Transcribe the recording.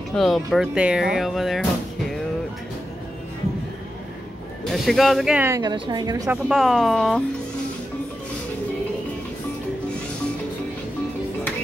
Little birthday area over there. How cute. There she goes again. Gonna try and get herself a ball.